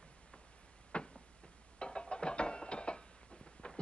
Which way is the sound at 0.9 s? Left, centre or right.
Left.